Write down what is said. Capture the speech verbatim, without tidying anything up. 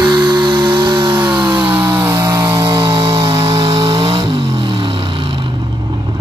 (no speech)